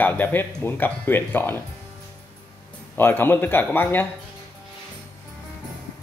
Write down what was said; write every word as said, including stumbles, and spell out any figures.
Cả đẹp hết, bốn cặp tuyển chọn này. Rồi, cảm ơn tất cả các bác nhé.